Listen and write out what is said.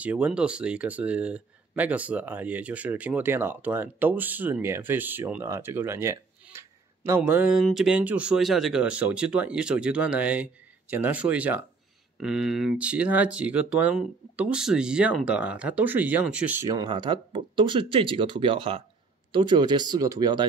及 Windows，一个是 Mac 啊，也就是苹果电脑端，都是免费使用的啊，这个软件。那我们这边就说一下这个手机端，以手机端来简单说一下。其他几个端都是一样的啊，它都是一样去使用哈，它不都是这几个图标哈，都只有这四个图标，大。